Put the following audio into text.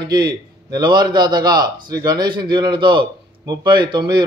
నెలవారీ దాతగా శ్రీ గణేష్ దీవెనలతో 39.